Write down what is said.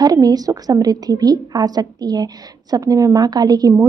घर में सुख समृद्धि भी आ सकती है। सपने में माँ काली की मूर्ति।